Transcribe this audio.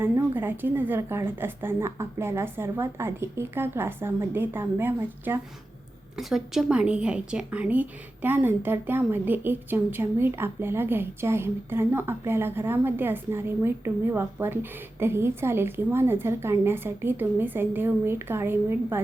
मित्रांनो, घराची नजर काढत असताना आपल्याला सर्वात आधी एका ग्लासामध्ये तांब्याच्या स्वच्छ पाणी घ्यायचे आणि त्यानंतर त्यामध्ये एक चमचा मीठ आपल्याला घ्यायचे आहे. मित्रांनो, आपल्याला घरामध्ये असणारे मीठ तुम्ही वापरले तरीही चालेल किंवा नजर काढण्यासाठी तुम्ही सैंधव मीठ, काळे मीठ.